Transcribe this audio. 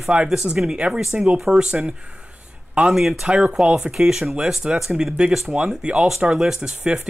This is going to be every single person on the entire qualification list. So that's going to be the biggest one. The All-Star list is 50.